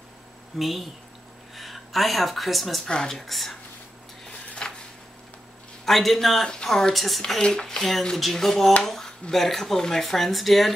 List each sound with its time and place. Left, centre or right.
0.6 s speech: centre
2.8 s speech: centre
4.3 s a sound: left
5.9 s speech: centre